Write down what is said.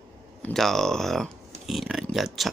咁就係咯，2017。